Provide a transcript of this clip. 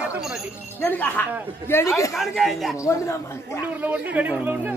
எனக்கு கணக்கே இல்ல. ஒண்ணுதான். உள்ளூர்ல ஒண்ணு, வெளியூர்ல ஒண்ணு.